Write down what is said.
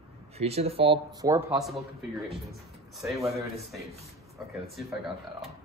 For each of the four possible configurations, say whether it is stable. Okay, let's see if I got that all.